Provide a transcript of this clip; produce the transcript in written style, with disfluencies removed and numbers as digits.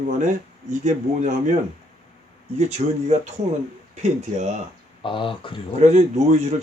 간에 이게 뭐냐 하면 이게 전기가 통하는 페인트야. 아, 그래요? 그래서 노이즈를.